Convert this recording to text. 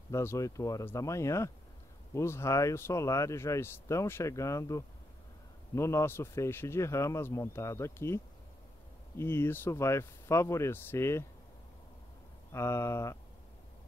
Das 8 horas da manhã, os raios solares já estão chegando no nosso feixe de ramas montado aqui, e isso vai favorecer a